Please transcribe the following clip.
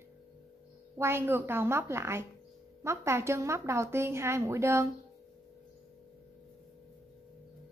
Quay ngược đầu móc lại, móc vào chân móc đầu tiên hai mũi đơn.